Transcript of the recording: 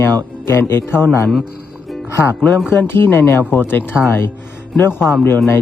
วแกน x เท่านั้น หากเริ่มเคลื่อนที่ในแนว projectile ด้วยความเร็วใน